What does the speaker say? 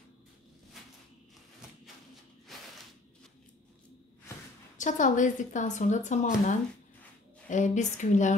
Çatalla ezdikten sonra tamamen bisküviler.